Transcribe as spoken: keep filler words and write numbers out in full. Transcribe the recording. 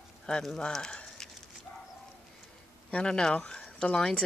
I'm, uh, I don't know, the lines.